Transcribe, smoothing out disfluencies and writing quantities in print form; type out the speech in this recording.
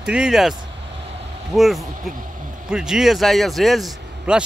Trilhas por dias aí às vezes, para